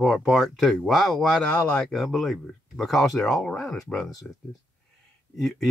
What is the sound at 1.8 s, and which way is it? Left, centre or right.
Speech, centre.